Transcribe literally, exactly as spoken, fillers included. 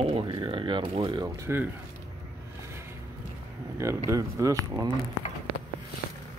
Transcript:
More here I gotta weld too. I gotta do this one.